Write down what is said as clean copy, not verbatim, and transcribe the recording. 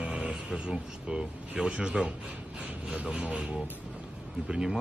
Скажу, что я очень ждал, я давно его не принимал.